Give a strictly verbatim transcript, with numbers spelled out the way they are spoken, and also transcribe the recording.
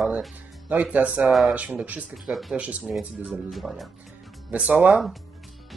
No i trasa świętokrzyska, która też jest mniej więcej do zrealizowania. Wesoła.